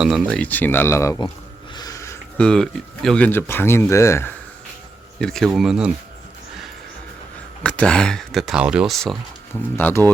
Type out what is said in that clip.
놨는데 2층이 날라가고, 여기 이제 방인데 이렇게 보면은 그때 다 어려웠어. 나도.